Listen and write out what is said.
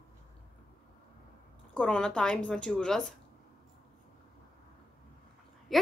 Corona time, znači užas. Ja.